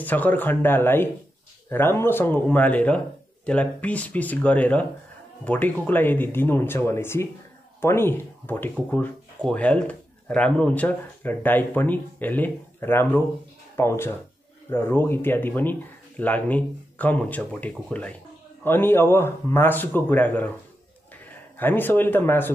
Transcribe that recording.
सकरखण्डालाई राम्रोसँग उमालेर त्यसलाई पिस पिस गरेर भोटे कुकुरलाई यदि दिनुहुन्छ भनेपछि पनि भोटे कुकुरको हेल्थ राम्रो हुन्छ र डाइट पनि यसले राम्रो पाउँछ र रोग इत्यादि पनि लाग्ने कम हुन्छ भोटे कुकुरलाई। अनि अब मासुको कुरा गरौँ। हामी सबैले त मासु।